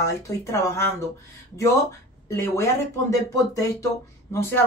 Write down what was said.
Estoy trabajando. Yo le voy a responder por texto, no sé, a